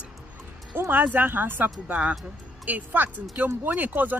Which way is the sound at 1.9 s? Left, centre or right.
Right.